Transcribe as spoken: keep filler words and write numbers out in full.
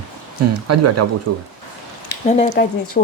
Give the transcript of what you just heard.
อืมခါကြည့်ပါတောက်ဖို့ချိုးပဲ နည်းနည်းကြိုက်ကြည့်ချို။